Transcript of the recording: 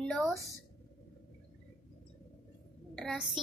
Los racimos.